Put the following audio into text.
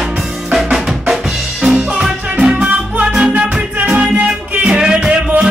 Watch them a go on and pretend like them care. Them.